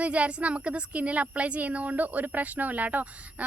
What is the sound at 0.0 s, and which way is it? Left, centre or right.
A woman's voice, right.